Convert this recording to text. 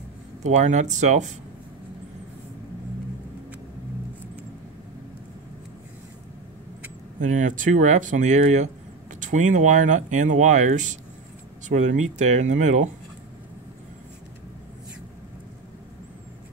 The wire nut itself. Then you're going to have two wraps on the area between the wire nut and the wires. That's where they meet there in the middle.